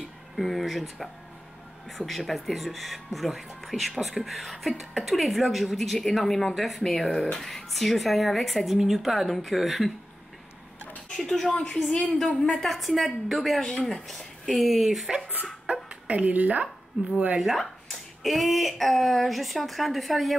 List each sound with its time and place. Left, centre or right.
0.4 s speech: centre
11.1 s speech: centre
15.7 s a sound: right
16.1 s speech: right
17.4 s speech: centre